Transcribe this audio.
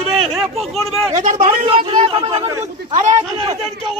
রেপও করবে। এদের বাড়ির লোক রেপ হবে তখন আরে এদেরকে।